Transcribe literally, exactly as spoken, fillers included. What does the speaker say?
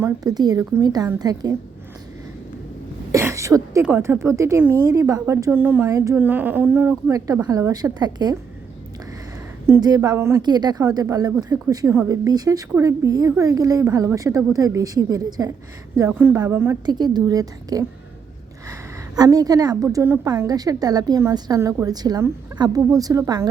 মার প্রতি এরকমই টান থাকে। সত্যি কথা, প্রতিটি মেয়েরই বাবার জন্য, মায়ের জন্য অন্যরকম একটা ভালোবাসা থাকে যে বাবা মাকে এটা খাওয়াতে পারলে বোধহয় খুশি হবে। বিশেষ করে বিয়ে হয়ে গেলে এই ভালোবাসাটা বোধহয় বেশি বেড়ে যায়, যখন বাবা মার থেকে দূরে থাকে। আমি এখানে আব্বুর জন্য পাঙ্গাসের তেলাপিয়া মাছ রান্না করেছিলাম। আব্বু বলছিল পাঙ্গাস।